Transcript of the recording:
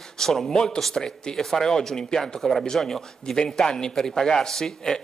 Sono molto stretti e fare oggi un impianto che avrà bisogno di 20 anni per ripagarsi è